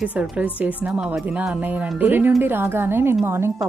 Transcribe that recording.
Surprise చేసిన మా వదిన అన్నయ్యనండి. గుడి నుండి రాగానే నేను మార్నింగ్.